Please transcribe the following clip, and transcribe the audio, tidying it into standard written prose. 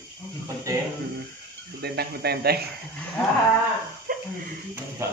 Pentil. Tentang tenteng.